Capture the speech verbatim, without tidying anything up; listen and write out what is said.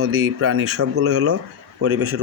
নদী, প্রাণী সবগুলোই হলো পরিবেশের।